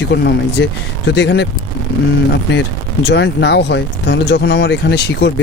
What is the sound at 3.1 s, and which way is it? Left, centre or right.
Speech, left.